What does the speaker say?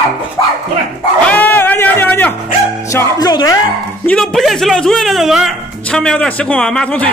哎，安静，安静，安静！小肉墩儿，你都不认识老主人了，肉墩儿，场面有点失控啊，马桶最。